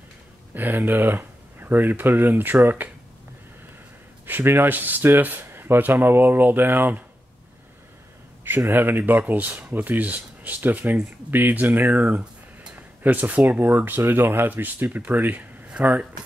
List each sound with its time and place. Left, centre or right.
0.6 s speech: right
4.3 s speech: right
8.5 s speech: right